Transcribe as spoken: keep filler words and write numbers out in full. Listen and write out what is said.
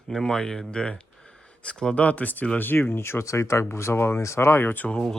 Немає де складати стілажів, нічого, це і так був завалений сарай. Оцього.